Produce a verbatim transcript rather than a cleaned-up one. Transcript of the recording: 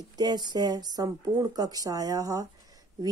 नृत्यस्य सम्पूर्णकक्षायाः।